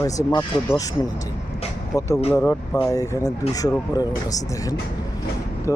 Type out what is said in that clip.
হয়েছে মাত্র 10 মিনিটে। কতগুলো রড, প্রায় এখানে 200-র উপরে রড আছে দেখেন। তো।